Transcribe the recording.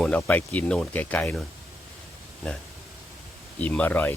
นเอาไปกินโน่นไกลๆโน่น นะ อิ่มอร่อย